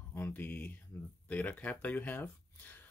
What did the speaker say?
on the data cap that you have.